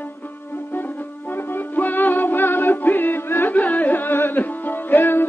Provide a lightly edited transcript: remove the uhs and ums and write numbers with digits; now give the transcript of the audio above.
Sovranı pirədəyən.